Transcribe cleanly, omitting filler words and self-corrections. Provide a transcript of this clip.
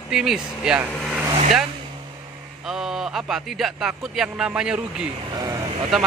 Optimis ya. Dan tidak takut yang namanya rugi.